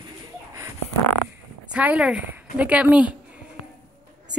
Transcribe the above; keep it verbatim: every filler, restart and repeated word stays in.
Tyler, look at me.